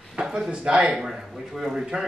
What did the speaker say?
I put this diagram, which we'll return.